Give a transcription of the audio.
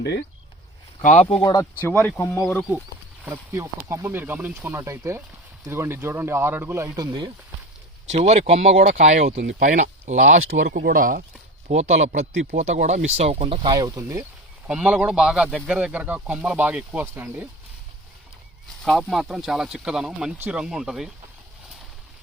కాపు కూడా చివరి కొమ్మ వరకు ప్రతి ఒక్క కొమ్మ మీరు గమనించుకున్నట్టయితే ఇదిగోండి చూడండి, 6 అడుగులు హైట్ ఉంది. చివరి కొమ్మ కూడా కాయ అవుతుంది. పైన లాస్ట్ వరకు కూడా పూతల ప్రతి పూత కూడా మిస్ అవ్వకుండా కాయ అవుతుంది. కొమ్మలు కూడా బాగా దగ్గర దగ్గరగా కొమ్మలు బాగా ఎక్కువ వస్తాయండి. కాపు మాత్రం చాలా చిక్కదనం, మంచి రంగు ఉంటుంది.